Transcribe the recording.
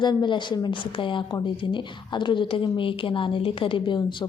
ಅದಾದಮೇಲೆ ಹಸಿಮೆಣ್ಸಿನ್ಕಾಯಿ ಹಾಕ್ಕೊಂಡಿದ್ದೀನಿ. ಅದ್ರ ಜೊತೆಗೆ ಮೇಕೆ ನಾನಿಲ್ಲಿ ಕರಿಬೇವಿನ ಸೊಪ್ಪು.